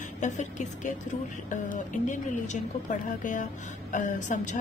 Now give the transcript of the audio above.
या फिर किसके through Indian religion को पढ़ा गया, समझा।